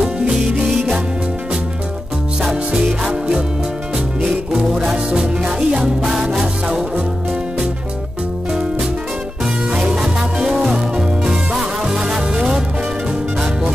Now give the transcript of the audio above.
Midiga sab si Apyot ni Corazon nga iyang pangasawon. Ay natapyot, bahaw na napyot. Ako.